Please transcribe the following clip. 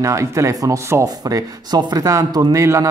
Il telefono soffre, soffre tanto nella